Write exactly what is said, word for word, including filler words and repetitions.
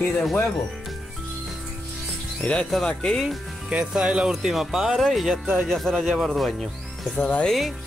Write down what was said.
Y de huevo. Mira esta de aquí, que esta es la última para y ya está, ya se la lleva el dueño. Esta de ahí.